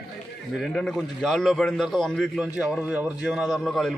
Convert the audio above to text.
మీరు ఏంటంటే కొంచెం గాలిలో పడిన తర్వాత 1 వీక్లోంచి ఎవరి జీవనాధారంలో వాళ్ళు.